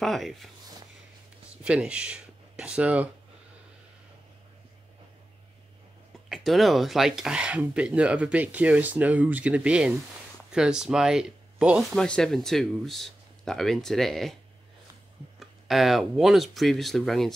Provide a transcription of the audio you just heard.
5 finish. So I don't know. It's like I'm a bit curious to know who's going to be in, because both my 7-2s that are in today, one has previously run in.